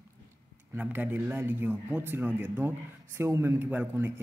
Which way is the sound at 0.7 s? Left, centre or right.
Right.